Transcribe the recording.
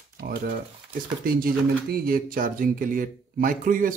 और इस पर तीन चीज़ें मिलती हैं। ये एक चार्जिंग के लिए माइक्रो USB।